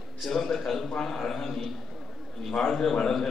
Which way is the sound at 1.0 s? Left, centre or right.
Centre.